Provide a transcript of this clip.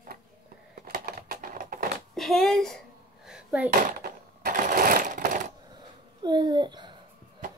Here's, wait, where is it?